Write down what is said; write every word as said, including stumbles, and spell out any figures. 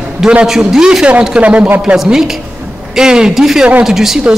De nature différente que la membrane plasmique et différente du cytosol.